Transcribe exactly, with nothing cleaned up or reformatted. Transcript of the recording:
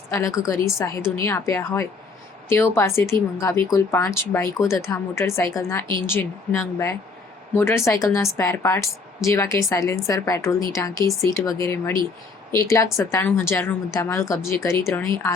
અલગ કરી સાહેદોને આપ્યા હોય તેઓ પાસેથી મંગાવી કુલ પાંચ બાઇકો તથા મોટરસાયકલના એન્જિન નંગ બે, મોટરસાયકલના સ્પેર પાર્ટ્સ જેવા કે સાયલેન્સર, પેટ્રોલની ટાંકી, સીટ વગેરે મળી એક લાખ સત્તાણું હજારનો મુદ્દામાલ કબજે કરી ત્રણેય.